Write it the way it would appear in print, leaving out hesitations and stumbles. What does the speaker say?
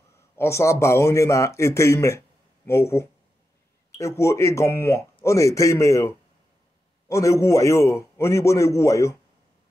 Ọsọ aba onye na-ete ime n'ụkwụ. Ekwuo ịgọ mmụọ, ọ na-ete ime o, ọ na-egwu wayo o, onye Igbo na-egwu wayo.